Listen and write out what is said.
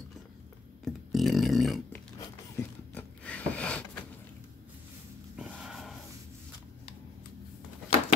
Yum, yum, yum.